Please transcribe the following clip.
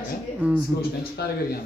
Skochdan chiqarib bergan.